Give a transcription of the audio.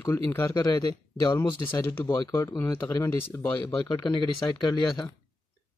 बिल्कुल इनकार कर रहे थे। They almost decided to boycott. उन्होंने तकरीबन बॉयकॉट करने का डिसाइड कर लिया था।